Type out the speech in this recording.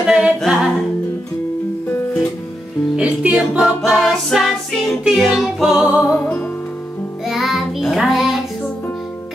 Verdad. El tiempo pasa sin tiempo. La vida es un